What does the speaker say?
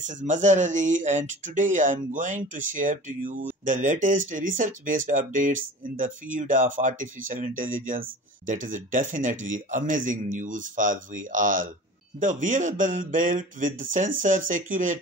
This is Mazhar Ali, and today I am going to share to you the latest research-based updates in the field of artificial intelligence. That is definitely amazing news for we all. The wearable belt with sensors accurate